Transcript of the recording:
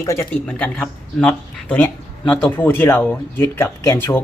ก็จะติดเหมือนกันครับน็อตตัวเนี้ยน็อตตัวผู้ที่เรายึดกับแกนโช้ค